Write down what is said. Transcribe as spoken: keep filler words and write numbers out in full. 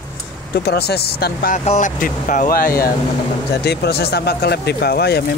Itu proses tanpa klep di bawah ya teman-teman. Jadi proses tanpa klep di bawah ya memang.